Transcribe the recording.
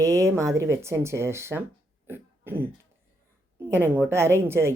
ഇതേമാതിരി വെച്ചതിന് ശേഷം ഇങ്ങനെ ഇങ്ങോട്ട് അര ഇഞ്ച്.